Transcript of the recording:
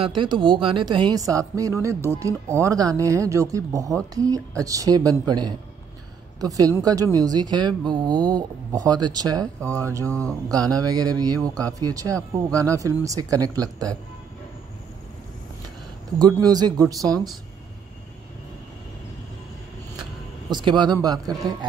आते हैं तो वो गाने तो हैं ही, साथ में इन्होंने 2-3 और गाने हैं जो कि बहुत ही अच्छे बन पड़े हैं। तो फिल्म का जो म्यूज़िक है वो बहुत अच्छा है और जो गाना वगैरह भी है वो काफ़ी अच्छा है, आपको वो गाना फिल्म से कनेक्ट लगता है। तो good music, good songs. उसके बाद हम बात करते हैं।